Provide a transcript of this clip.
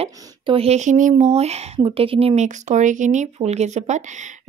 তো সেইখিনি মই গোটেইখিনি মিক্স কৰি কিনি ফুলকেইজোপাত।